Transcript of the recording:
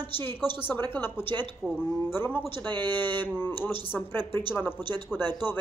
Znači, kao što sam rekla na početku, vrlo moguće da je ono što sam prepričala na početku, da je to.